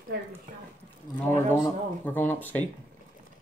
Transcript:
Now we're going up skating.